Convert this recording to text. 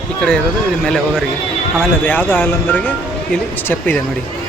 ಈ ಕಡೆ ಇರೋದು ಇಲ್ಲಿ ಮೇಲೆ ಹೋಗೋರಿಗೆ. ಆಮೇಲೆ ಅದು ಯಾವುದು ಆಗಲ್ಲ ಅಂದ್ರೆ ಇಲ್ಲಿ ಸ್ಟೆಪ್ ಇದೆ ನೋಡಿ.